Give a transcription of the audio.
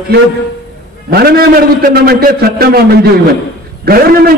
లేదు. మనమేమడుగుతున్నామంటే చట్టం అమలు చేయమని. గవర్నమెంట్.